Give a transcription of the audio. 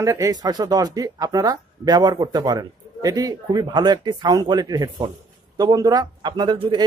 এই 610D আপনারা ব্যবহার করতে পারেন। এটি খুবই ভালো একটি সাউন্ড কোয়ালিটির হেডফোন। তো বন্ধুরা, আপনাদের যদি এই